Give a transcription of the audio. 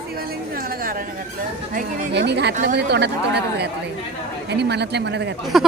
यांनी घातलं म्हणजे तोंडातलं तोंडातच घातलंय, यांनी मनातल्या मनात घातलं.